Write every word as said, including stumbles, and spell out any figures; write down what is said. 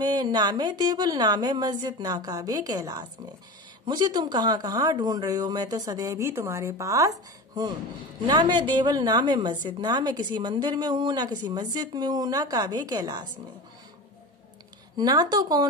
में, ना मैं देवल ना मैं मस्जिद ना काबे कैलाश में। मुझे तुम कहाँ कहाँ ढूंढ रहे हो, मैं तो सदैव ही तुम्हारे पास हूँ। ना मैं देवल ना मैं मस्जिद, ना मैं किसी मंदिर में हूँ, ना किसी मस्जिद में हूँ, ना काबे कैलाश में। ना तो कौन।